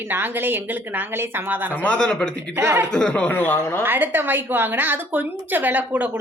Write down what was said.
நாங்களே எங்களுக்கு நாங்களே சமாதானப்படுத்திக்கிட்டு அடுத்தது ஒன்று வாங்கணும். அடுத்த மைக் வாங்கினா அது கொஞ்சம் விலை கூட.